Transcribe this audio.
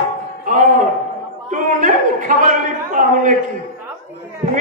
और तूने खबर ली पाहुने की।